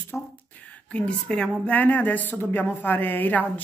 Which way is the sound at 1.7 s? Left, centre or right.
Left.